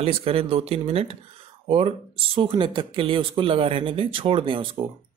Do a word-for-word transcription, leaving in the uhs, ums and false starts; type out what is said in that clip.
मालिश करें दो तीन मिनट और सूखने तक के लिए उसको लगा रहने दें, छोड़ दें उसको।